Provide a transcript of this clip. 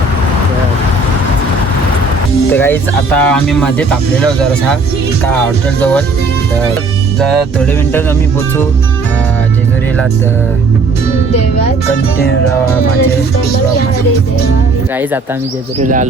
तर गाईज, आता आम्ही मध्ये थांबलेलो जरासा का हॉटेलजवळ. तर जरा थोडे मिनिटात आम्ही पोचू जेजुरीला. तर कंटिन्यू राहा माझे. गाईज, आता आम्ही जेजुरीला आलो.